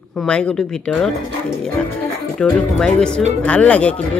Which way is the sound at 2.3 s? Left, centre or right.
Centre.